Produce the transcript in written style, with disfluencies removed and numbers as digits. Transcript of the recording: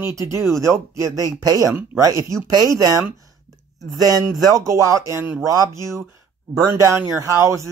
Need to do, they pay them, right? If you pay them, then they'll go out and rob you, burn down your houses.